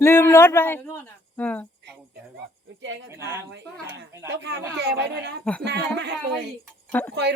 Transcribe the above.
ลืมรถไว้ เออ กุญแจก็คาไว้ ต้องคากุญแจไว้ด้วยนะ นานมากเลย คอย